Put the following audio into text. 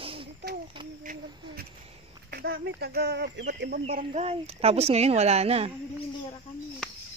Dito, kami lang. Ang dami, taga iba't ibang barangay. Tapos ngayon wala na. Hindi-hindi kami.